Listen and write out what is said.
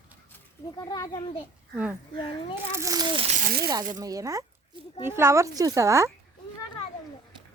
ఇది కూడా రాజమ్మదే. ఇవన్నీ రాజమ్మ. అన్నీ రాజమ్మయ్యేనా? ఈ ఫ్లవర్స్ చూసావా? ఇది కూడా రాజమ్మ.